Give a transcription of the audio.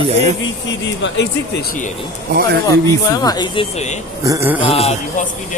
A B C D မှာ exit တွေရှိရလေ။ အော် A B C B1 မှာ exit ဆိုရင်ဒီ hospital။